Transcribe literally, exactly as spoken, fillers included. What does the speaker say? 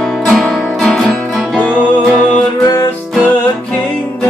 Would rest the kingdom.